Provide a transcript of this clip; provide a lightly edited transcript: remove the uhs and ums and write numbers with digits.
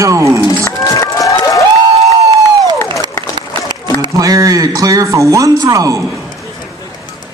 Jones. The play area clear for one throw.